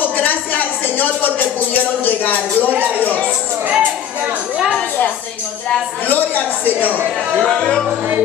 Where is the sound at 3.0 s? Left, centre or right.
Left.